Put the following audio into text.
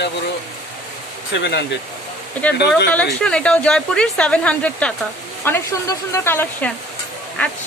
বড় 700। এটার বড় কালেকশন, এটাও জয়পুরীর 700 টাকা। অনেক সুন্দর সুন্দর কালেকশন। আচ্ছা।